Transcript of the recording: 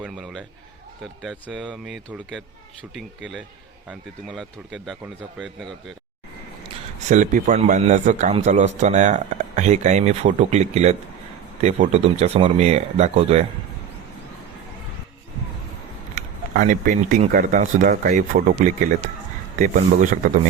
Point बनवला आहे, तर त्याचं मी थोडक्यात शूटिंग केलं आहे आणि ते तुम्हाला थोडक्यात दाखवण्याचा प्रयत्न करतो आहे. सेल्फी पॉईंट बांधण्याचं काम चालू असताना हे काही मी फोटो क्लिक केलेत, ते फोटो तुमच्यासमोर मी दाखवतो आहे. आणि पेंटिंग करताना सुद्धा काही फोटो क्लिक केलेत, ते पण बघू शकता तुम्ही.